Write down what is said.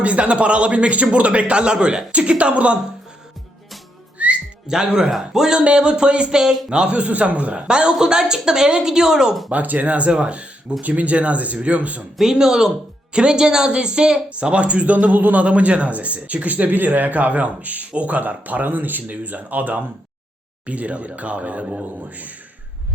Bizden de para alabilmek için burada beklerler böyle. Çık git lan buradan. Gel buraya. Buyurun memur polis bey. Ne yapıyorsun sen burada? Ben okuldan çıktım, eve gidiyorum. Bak cenaze var. Bu kimin cenazesi biliyor musun? Bilmiyorum. Kimin cenazesi? Sabah cüzdanını bulduğun adamın cenazesi. Çıkışta 1 liraya kahve almış. O kadar paranın içinde yüzen adam 1 liralık kahvede boğulmuş.